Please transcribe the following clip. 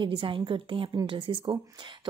Design करते हैं अपनी ड्रेसेस को। तो।